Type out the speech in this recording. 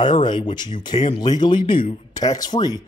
IRA, which you can legally do tax-free.